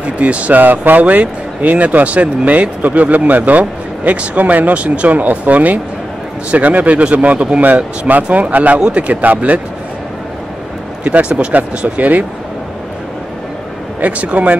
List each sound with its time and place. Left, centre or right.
0.0 s speech: right
0.6 s speech: right
11.1 s speech: right
14.0 s speech: right